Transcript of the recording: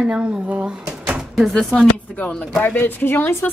Down the wall. Because this one needs to go in the garbage. Because you're only supposed